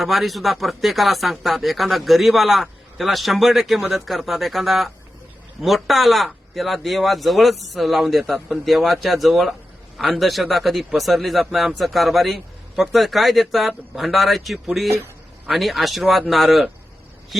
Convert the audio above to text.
कारभारी सुद्धा प्रत्येकाला सांगतात. एखादा गरीब आला त्याला 100% मदत करतात, एखादा मोठा आला त्याला देवाजवळच लावून देतात. पण देवाच्या जवळ अंधश्रद्धा कधी पसरली जात नाही. आमचं कारभारी फक्त काय देतात? भंडाऱ्याची पुडी आणि आशीर्वाद नारळ. ही.